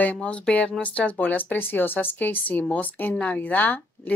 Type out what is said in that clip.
Podemos ver nuestras bolas preciosas que hicimos en Navidad.